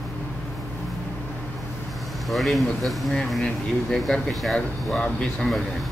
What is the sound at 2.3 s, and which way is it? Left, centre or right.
Speech, centre.